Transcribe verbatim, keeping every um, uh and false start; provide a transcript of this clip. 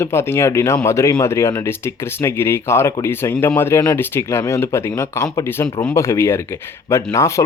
பார்த்தீங்க அப்படின்னா மதுரை மாதிரியான டிஸ்ட்ரிக்ட், கிருஷ்ணகிரி, காரைக்குடி, ஸோ இந்த மாதிரியான டிஸ்ட்ரிக்ட்லாமே வந்து பார்த்தீங்கன்னா காம்படிஷன் ரொம்ப ஹெவியாக இருக்குது. பட் நான் சொல்ல.